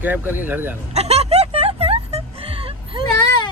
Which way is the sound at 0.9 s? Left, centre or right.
Right.